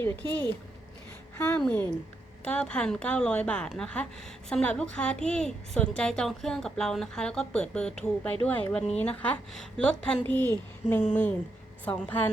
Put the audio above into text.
อยู่ที่ 59,900 บาทนะคะสำหรับลูกค้าที่สนใจจองเครื่องกับเรานะคะ แล้วก็เปิดเบอร์ทรูไปด้วยวันนี้นะคะ ลดทันที 12,000